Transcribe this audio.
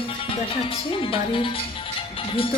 দেখাচ্ছি বাড়ির ভিতর।